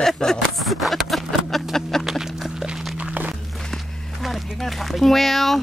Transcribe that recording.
Come on, if you're gonna pop, Well,